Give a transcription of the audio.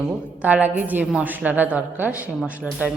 তার আগে যে মশলাটা দরকার সেই মশলাটা আমি।